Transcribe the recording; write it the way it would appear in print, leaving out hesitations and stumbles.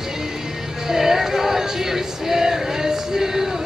Terra Spirits.